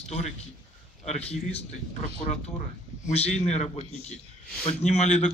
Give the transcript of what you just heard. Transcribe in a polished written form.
Историки, архивисты, прокуратура, музейные работники поднимали.